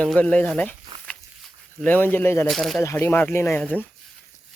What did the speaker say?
जंगल लय झालंय, लय म्हणजे लय झालंय, कारण काय झाडी मारली नाही अजून.